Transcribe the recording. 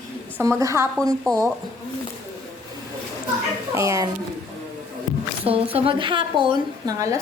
So, maghapon po. Ayan. So, sa maghapon, ng alas